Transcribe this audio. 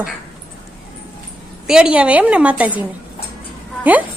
તેડી આવે એમ ને માતાજીને? હે?